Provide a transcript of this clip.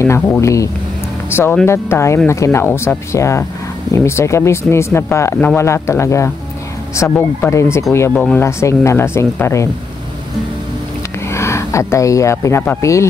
Nahuli. So on that time na kinausap siya ni Mr. Kabisnes na nawala talaga. Sabog pa rin si Kuya Bong, lasing na lasing pa rin. At ay pinapapili.